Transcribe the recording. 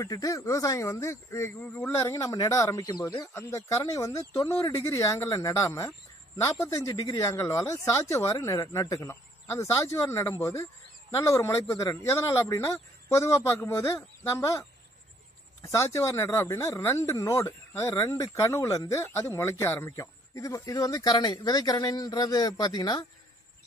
விட்டுட்டு விவசாயிங்க வந்து உள்ள இறங்கி நம்ம நெட ஆரம்பிக்கும் போது அந்த கரணை வந்து 90 டிகிரி ஆங்கிள் நடாம 45 டிகிரி ஆங்கிள் வர சாய்ச்சவாறு நட்டுக்கணும். அந்த சாய்ச்சவாறு நடும்போது நல்ல ஒரு முளைப்பு திறன். எதனால் அப்படின்னா பொதுவாக பார்க்கும்போது நம்ம சாய்ச்சவாறு நடுறோம் அப்படின்னா 2 நோடு, அதாவது 2 கணுவுலேருந்து அது முளைக்க ஆரம்பிக்கும். இது வந்து கரணை, விதைக்கரணைன்றது பார்த்தீங்கன்னா.